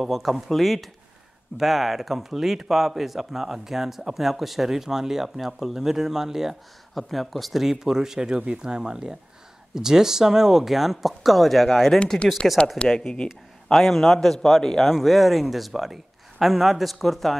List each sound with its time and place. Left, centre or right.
0.0 s speech: centre
13.7 s speech: centre
15.0 s speech: centre